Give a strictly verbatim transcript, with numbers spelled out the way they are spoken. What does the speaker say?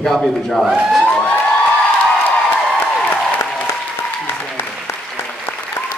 Got me the job. So.